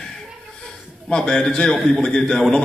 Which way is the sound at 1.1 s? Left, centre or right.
Centre.